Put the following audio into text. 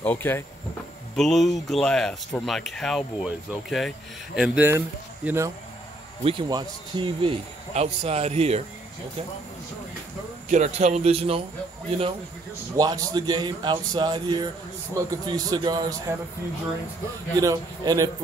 Okay? Blue glass for my Cowboys, okay? And then, you know, we can watch TV outside here, okay? Get our television on, you know, watch the game outside here, smoke a few cigars, have a few drinks, you know, and if